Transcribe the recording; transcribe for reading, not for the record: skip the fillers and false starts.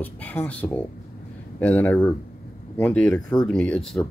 Was possible. And then one day it occurred to me it's their